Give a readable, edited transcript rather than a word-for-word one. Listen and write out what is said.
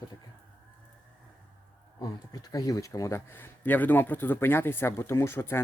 Що таке? А, це просто така гілочка мода. Я вже думав просто зупинятися, бо тому що це.